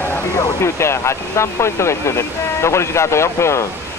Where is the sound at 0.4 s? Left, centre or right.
Left.